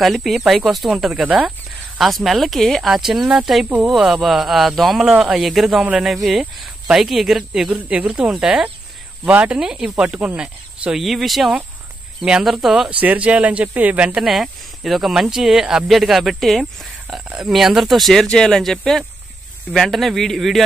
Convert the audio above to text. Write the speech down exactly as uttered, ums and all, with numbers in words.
కలిపి పైకి వస్తూ ఉంటది కదా, ఆ స్మెల్కి ఆ చిన్న టైపు ఆ దోమలు, ఆ ఎగిరి దోమలు అనేవి పైకి ఎగురు ఎగురు ఎగురుతూ ఉంటాయి. వాటిని ఇవి పట్టుకుంటున్నాయి. సో ఈ విషయం మీ అందరితో షేర్ చేయాలని చెప్పి వెంటనే ఇది ఒక మంచి అప్డేట్ కాబట్టి మీ అందరితో షేర్ చేయాలని చెప్పి వెంటనే వీడియో వీడియో.